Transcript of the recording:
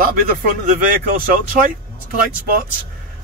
That'll be the front of the vehicle, so tight, tight spots.